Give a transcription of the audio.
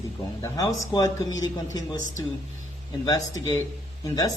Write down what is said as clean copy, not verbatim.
Digong. The House Quad Committee continues to investigate.